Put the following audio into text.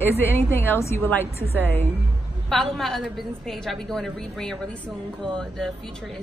Is there anything else you would like to say? Follow my other business page. I'll be doing a rebrand really soon called The Future is.